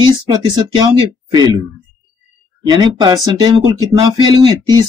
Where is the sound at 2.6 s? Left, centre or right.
Centre.